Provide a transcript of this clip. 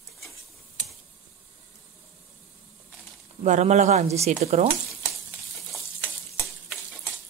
வரமிளகா 5 சேர்த்துக்கிறோம்.